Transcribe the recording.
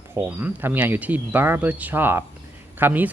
ผมทำงานอยู่ที่ barber shop คำนี้